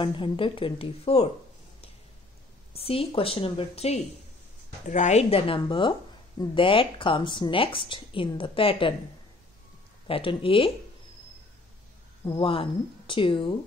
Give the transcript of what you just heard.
124. See question number 3. Write the number that comes next in the pattern. Pattern A, 1, 2,